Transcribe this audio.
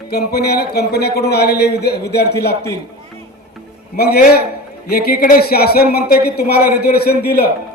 कंपन्याकडून आलेले विद्यार्थी लागतील. म्हणजे एकीकडे शासन म्हणतं की तुम्हाला रिझर्वेशन दिलं.